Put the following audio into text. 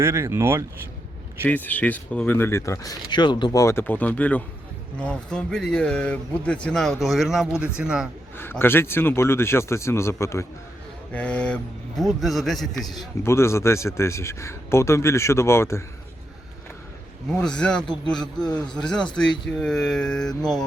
4, 0, 6, 6,5 літра. Що додати по автомобілю? Ну, автомобіль є, буде ціна, договірна буде ціна. Кажіть ціну, бо люди часто ціну запитують. Буде за 10 тисяч. Буде за 10 тисяч. По автомобілю що додати? Ну, резина тут дуже. Резина стоїть нова.